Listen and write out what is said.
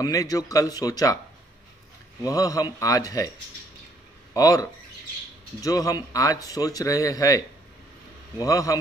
हमने जो कल सोचा वह हम आज है और जो हम आज सोच रहे हैं वह हम।